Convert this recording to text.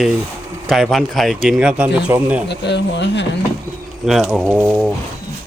ไก่พันไข่กินครับท่านผู้ชมเนี่ย แล้วก็หัวอาหาร เนี่ยโอ้โห